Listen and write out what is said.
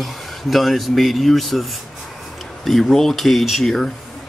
Done is made use of the roll cage here.